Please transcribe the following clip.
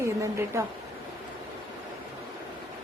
ചെയ്യുന്നുണ്ട് കേട്ടോ.